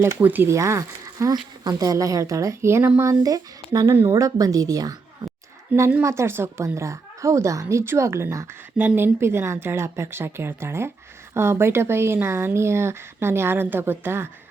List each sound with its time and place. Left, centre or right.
0.2 s speech: right
0.4 s speech: right
3.0 s speech: right
6.0 s speech: right